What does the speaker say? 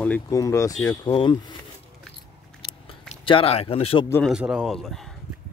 আলাইকুম, আমরা আছি এখন চারা, এখানে সব ধরনের চারা পাওয়া যায়।